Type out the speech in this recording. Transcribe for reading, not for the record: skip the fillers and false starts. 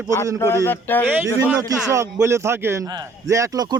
প্রতিদিন করি, বিভিন্ন কৃষক বলে থাকেন যে 1 লক্ষ।